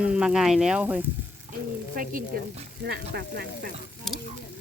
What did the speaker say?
มาไงแล้วเฮ้ย ไอ้ไฟกินกันหลังปรับหลังปรับ